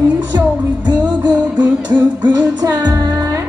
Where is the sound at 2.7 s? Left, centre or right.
Right.